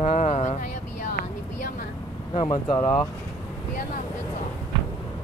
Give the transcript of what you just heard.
啊。问他要不要啊？你不要吗？那我们走了。不要，那我们就走。